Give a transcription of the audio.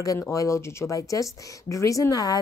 Argan oil or jojoba. Just the reason I